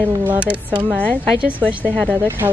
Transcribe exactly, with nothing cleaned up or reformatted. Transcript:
I love it so much. I just wish they had other colors.